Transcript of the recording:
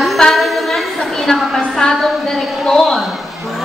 At para naman sa pinakapasadong direktor.